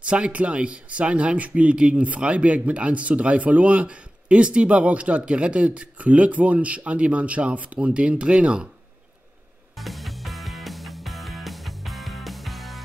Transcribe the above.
Zeitgleich sein Heimspiel gegen Freiberg mit 1:3 verlor, ist die Barockstadt gerettet. Glückwunsch an die Mannschaft und den Trainer.